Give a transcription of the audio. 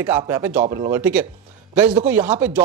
आपको यहाँ पे जॉब मिलने वाला, ठीक है। गाइस देखो यहाँ पे जॉब।